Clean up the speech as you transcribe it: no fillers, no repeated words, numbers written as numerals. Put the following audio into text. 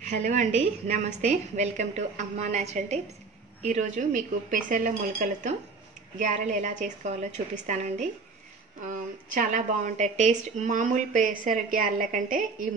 Hello అండి, నమస్తే. Welcome to Amma natural tips. ఈరోజు మీకు పెసర్ల మొలకలతో గారెలు ఎలా చేసుకోవాలో చూపిస్తానండి. చాలా బాగుంటాయి టేస్ట్. మామూలు పెసర గారెల కంటే ఈ